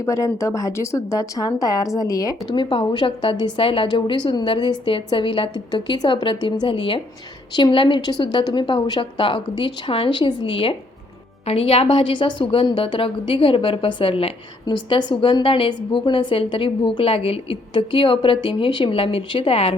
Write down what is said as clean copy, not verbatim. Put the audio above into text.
पर्यंत भाजीसुद्धा छान तयार झाली आहे. तुम्ही पाहू शकता, दिसायला जेवढी सुंदर दिसते, चवीला तितकीच अप्रतिम झाली आहे. शिमला मिरचीसुद्धा तुम्ही पाहू शकता, अगदी छान शिजली आहे. आणि या भाजीचा सुगंध तर अगदी घरभर पसरलाय. नुसत्या सुगंधानेच भूक नसेल तरी भूक लागेल, इतकी अप्रतिम ही शिमला मिरची तयार.